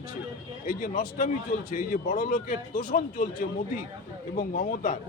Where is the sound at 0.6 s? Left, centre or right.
Left.